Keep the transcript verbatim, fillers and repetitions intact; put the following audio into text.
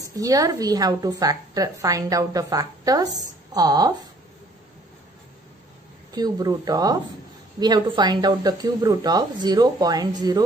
Here we have to factor find out the factors of cube root of, we have to find out the cube root of zero point zero.